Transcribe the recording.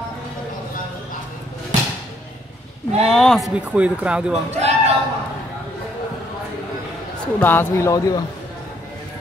មកស្វីខុយទៅក្រៅទៀតបងសូដាស្វីឡទៀតបង។